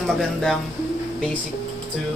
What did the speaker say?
Magandang basic to